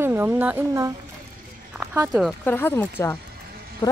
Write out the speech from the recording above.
없나? 있나? 하드. 그래, 하드 먹자.